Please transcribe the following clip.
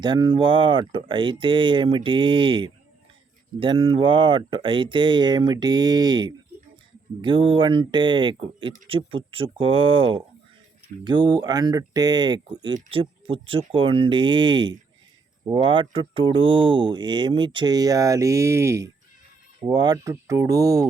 Then what? అయితే ఏమిటి? Then what? అయితే ఏమిటి? Give and take. ఇచ్చి పుచ్చుకో. Give and take. ఇచ్చి పుచ్చుకోండి. What to do? ఏమి చేయాలి? What to do?